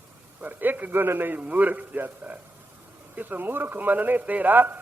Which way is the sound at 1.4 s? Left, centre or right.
Right.